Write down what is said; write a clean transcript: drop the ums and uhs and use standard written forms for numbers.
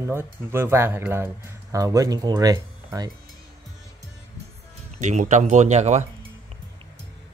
Nối với vang hoặc là với những con rề. Đấy. Điện 100V nha các bác.